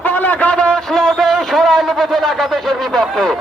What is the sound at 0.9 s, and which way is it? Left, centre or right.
A man's voice, centre.